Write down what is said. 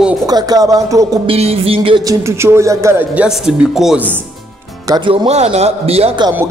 Okukaka abantu okubelievinga ekintu ky'oyagala just because. Kati omwana Bianca.